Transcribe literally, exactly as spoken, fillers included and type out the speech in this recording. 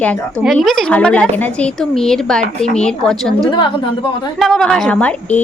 একদমই ভালো লাগে না, যেহেতু মেয়ের বার্থডে, মেয়ের পছন্দ। আর আমার এই।